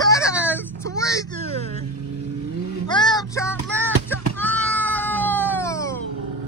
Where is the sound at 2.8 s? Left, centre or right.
Centre.